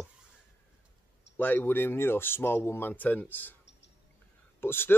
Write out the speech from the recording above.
Like you would in, you know, small one-man tents. But still,